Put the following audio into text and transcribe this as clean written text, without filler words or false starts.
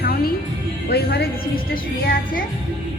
ছাউনি, ওই ঘরে যীশুখ্রিস্ট শুয়ে আছে।